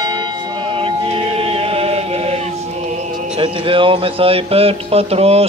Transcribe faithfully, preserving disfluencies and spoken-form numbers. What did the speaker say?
Ετιδεόμεθα υπέρ του Πατρός.